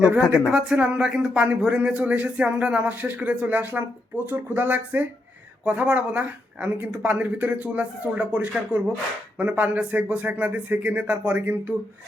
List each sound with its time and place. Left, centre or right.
0.5 s speech: centre; by 11.7 s right